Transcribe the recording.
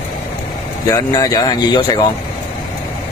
Giờ anh chở hàng gì vô Sài Gòn?